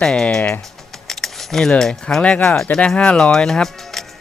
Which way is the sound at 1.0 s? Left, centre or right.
Centre.